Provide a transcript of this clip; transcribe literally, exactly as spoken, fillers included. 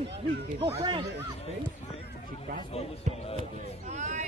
Go Frank! She crossed it.